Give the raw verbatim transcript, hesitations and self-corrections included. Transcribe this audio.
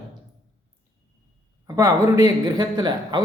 அப்போ அவருடைய கிரகத்தில் அவர்.